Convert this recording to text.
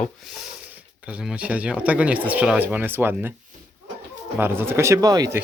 W każdym bądź razie, o tego nie chcę sprzedawać, bo on jest ładny. Bardzo, tylko się boi tych.